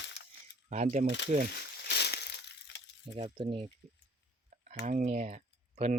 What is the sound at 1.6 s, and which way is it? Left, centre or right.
Crushing, left.